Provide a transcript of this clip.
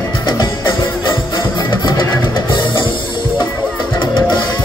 (no speech)